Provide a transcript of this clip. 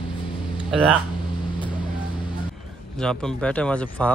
जहाँ पे हम बैठे वहाँ से।